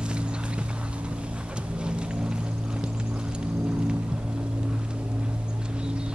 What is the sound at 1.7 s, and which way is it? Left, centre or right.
Vehicle, right.